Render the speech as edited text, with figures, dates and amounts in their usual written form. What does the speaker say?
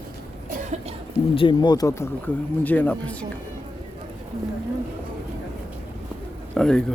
문재인 뭐 좋다고 그 문재인 앞에서 지금. 아이고.